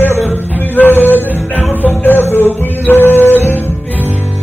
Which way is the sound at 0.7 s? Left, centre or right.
Left.